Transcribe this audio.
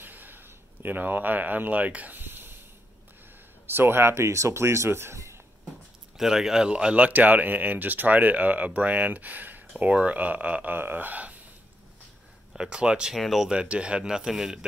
You know, I'm like so happy, so pleased with that. I lucked out and just tried a brand or a clutch handle that had nothing